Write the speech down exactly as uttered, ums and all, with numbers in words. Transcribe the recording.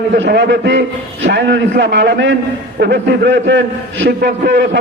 সভাপতি শাহিনুল ইসলাম আলামিন উপস্থিত রয়েছেন। শিবগঞ্জ পৌর।